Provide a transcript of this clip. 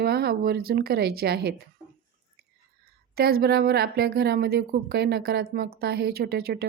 आवर्जून करायची आहेत. त्याचबरोबर आपल्या घरामध्ये खूप काही नकारात्मकता आहे, छोट्या छोट्या.